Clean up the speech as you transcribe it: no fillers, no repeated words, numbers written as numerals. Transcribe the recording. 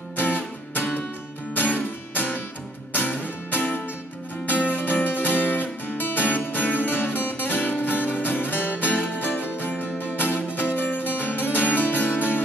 (no speech)